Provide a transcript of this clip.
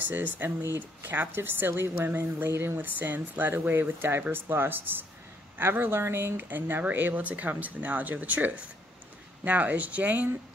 And lead captive silly women laden with sins, led away with divers lusts, ever learning and never able to come to the knowledge of the truth. Now as